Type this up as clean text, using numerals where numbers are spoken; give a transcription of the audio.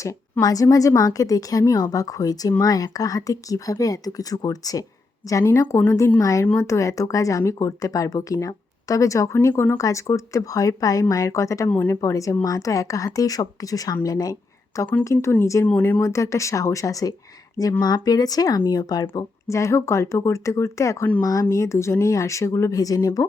মাঝে মাঝে মাকে দেখে আমি অবাক হই যে মা একা হাতে কিভাবে এত কিছু করছে। জানি না কোনো দিন মায়ের মতো এত কাজ আমি করতে পারবো কি না। তবে যখনই কোনো কাজ করতে ভয় পাই, মায়ের কথাটা মনে পড়ে যে মা তো একা হাতেই সব কিছু সামলে নেয়। তখন কিন্তু নিজের মনের মধ্যে একটা সাহস আসে যে মা পেরেছে, আমিও পারবো। যাই হোক, গল্প করতে করতে এখন মা মেয়ে দুজনেই আরশেগুলো ভেজে নেব।